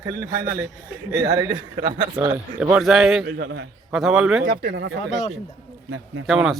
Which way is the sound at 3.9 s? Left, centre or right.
Centre.